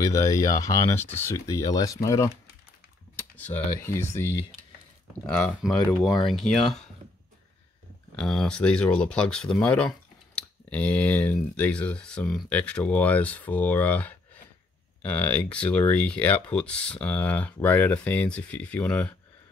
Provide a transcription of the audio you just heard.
With a harness to suit the LS motor. So here's the motor wiring here. So these are all the plugs for the motor, and these are some extra wires for auxiliary outputs, radiator fans if you want to.